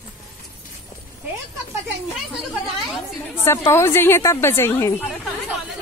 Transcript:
सब पहुंच जाइए तब बजाइए।